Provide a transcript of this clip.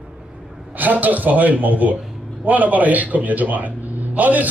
حقق في هاي الموضوع، وأنا بريحكم يا جماعة. هذه.